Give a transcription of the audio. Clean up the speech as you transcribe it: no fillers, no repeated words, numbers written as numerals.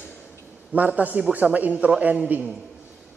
Marta sibuk sama intro ending.